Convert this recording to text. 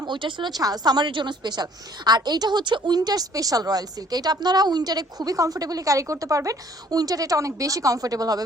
ওইটা ছিল সামারের জন্য স্পেশাল, আর এইটা হচ্ছে winter special royal silk. এটা আপনারা উইন্টারে খুবই কমফোর্টেবলি ক্যারি করতে পারবেন। উইন্টারে এটা অনেক বেশি কমফোর্টেবল হবে।